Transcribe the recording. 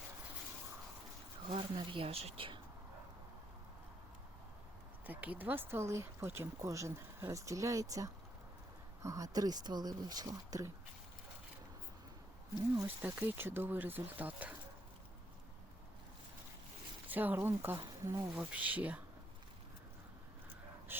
Гарно в'яжуть. Такі два стволи, потім кожен розділяється. Ага, три стволи вийшло, три. Ну, ось такий чудовий результат. Ця гронка, ну, вообще.